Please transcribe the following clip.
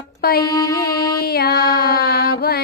पैया।